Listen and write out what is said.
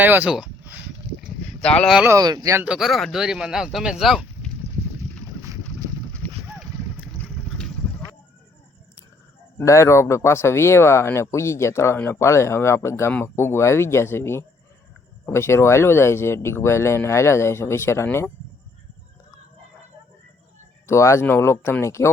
આવ્યા છો તો હાલો હાલો, ધ્યાન તો કરો, દોરીમાં નાવ તમે જાઓ. ડાયરો આપણે પાછા વીએવા અને પૂગી ગયા તળાવના પાળે. હવે આપણે ગામમાં પૂગવા આવી ગયા છે. વછેરો હાલ્યો જાય છે, ડીગભાઈ લઈને હાલ્યા જાય છે વછેરાને. તો આજનો વ્લોગ તમને કેવો